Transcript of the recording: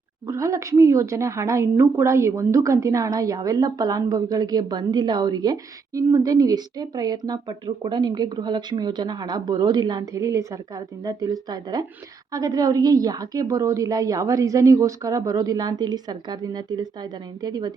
ಗೃಹಲಕ್ಷ್ಮಿ ಯೋಜನೆ ಹಣ ಇನ್ನೂ ಕೂಡ ಈ ಒಂದು ಕಂತಿನ ಹಣ ಯಾವೆಲ್ಲ ಫಲಾನುಭವಿಗಳಿಗೆ ಬಂದಿಲ್ಲ ಅವರಿಗೆ ಇನ್ನು ಮುಂದೆ ನೀವು ಎಷ್ಟೇ ಪ್ರಯತ್ನ ಪಟ್ಟರೂ ಕೂಡ ನಿಮಗೆ ಗೃಹಲಕ್ಷ್ಮಿ ಯೋಜನೆ ಹಣ ಬರೋದಿಲ್ಲ ಅಂತ ಹೇಳಿ ಇಲ್ಲಿ ಸರ್ಕಾರದಿಂದ ತಿಳಿಸ್ತಾ ಇದ್ದಾರೆ. ಹಾಗಾದರೆ ಅವರಿಗೆ ಯಾಕೆ ಬರೋದಿಲ್ಲ, ಯಾವ ರೀಸನಿಗೋಸ್ಕರ ಬರೋದಿಲ್ಲ ಅಂತ ಇಲ್ಲಿ ಸರ್ಕಾರದಿಂದ ತಿಳಿಸ್ತಾ ಇದ್ದಾರೆ ಅಂತೇಳಿ ಇವತ್ತು.